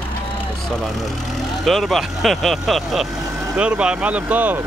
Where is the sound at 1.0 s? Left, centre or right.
Centre.